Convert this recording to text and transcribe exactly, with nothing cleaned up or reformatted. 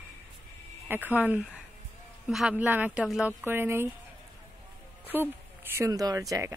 এখন ভাবলাম একটা ভ্লগ করে নেই। খুব সুন্দর জায়গা।